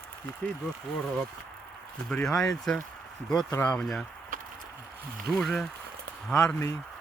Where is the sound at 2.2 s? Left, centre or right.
Centre.